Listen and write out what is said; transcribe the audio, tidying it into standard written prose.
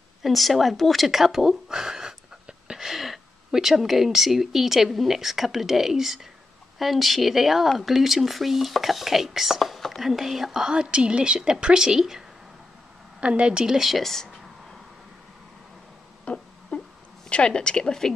And so I bought a couple, which I'm going to eat over the next couple of days. And here they are, gluten-free cupcakes. And they are delicious. They're pretty and they're delicious. Oh, try not to get my fingers.